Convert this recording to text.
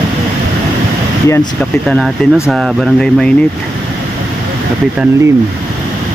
Yan si kapitan natin, no, sa Barangay Mainit. Kapitan Lim.